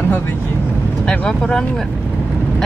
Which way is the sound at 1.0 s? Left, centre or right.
Centre.